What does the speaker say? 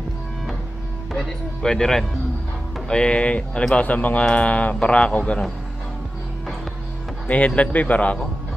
Pwede, sir. Pwede rin. Eh, halimbawa sa mga barako, gano'n. May headlight ba yung barako?